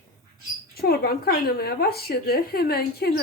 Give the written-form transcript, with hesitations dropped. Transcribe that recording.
Çorbam kaynamaya başladı. Hemen kenara.